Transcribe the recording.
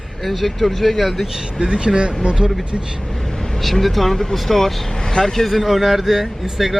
Enjektörcüye geldik. Dedi ki ne motor bitik. Şimdi tanıdık usta var. Herkesin önerdiği Instagram.